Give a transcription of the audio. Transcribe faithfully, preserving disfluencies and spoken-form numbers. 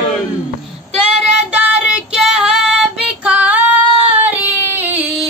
तेरे दर के है भिखारी।